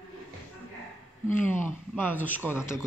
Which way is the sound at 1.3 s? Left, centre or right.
Centre.